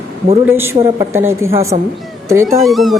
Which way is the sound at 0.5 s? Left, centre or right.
Centre.